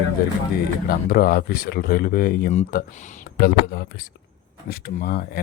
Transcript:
జరిగింది. ఇక్కడ అందరూ ఆఫీసర్లు, రైల్వే ఇంత పెద్ద పెద్ద ఆఫీసర్. నెక్స్ట్ మా.